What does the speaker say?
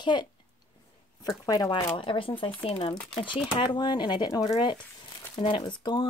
kit for quite a while, ever since I've seen them. And she had one and I didn't order it, and then it was gone.